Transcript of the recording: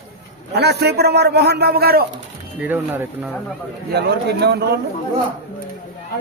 అన్న శ్రీపురం వారు మోహన్ బాబు గారు. ఈడే ఉన్నారు, ఎక్కడున్నారు? ఇవాళ వరకు ఎన్ని ఉన్నారు వాళ్ళు?